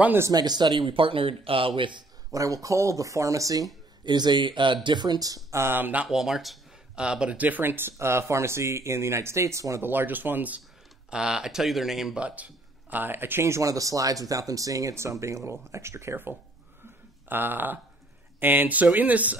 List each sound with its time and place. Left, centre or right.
0.3 s a man's voice: right
2.3 s speech: right
4.0 s speech: right
4.8 s speech: right
5.5 s speech: right
6.0 s speech: centre; by 9.8 s right
9.8 s speech: right
11.1 s speech: centre
12.9 s speech: right